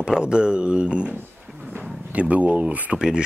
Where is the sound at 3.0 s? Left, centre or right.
Centre.